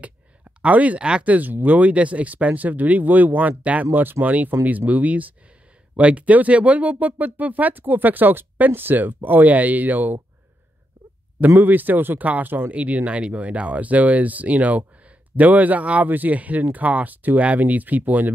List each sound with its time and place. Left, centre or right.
0.6 s speech: right
3.8 s speech: right
11.4 s speech: right
12.7 s speech: right